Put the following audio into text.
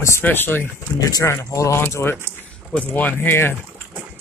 Especially when you're trying to hold on to it with one hand.